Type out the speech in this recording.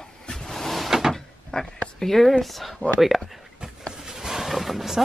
Okay, so here's what we got. Open this up.